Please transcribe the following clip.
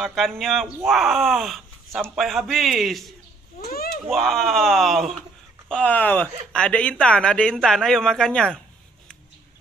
Makannya, wah, sampai habis. Wow. Wow, ada Intan, ada Intan. Ayo makannya.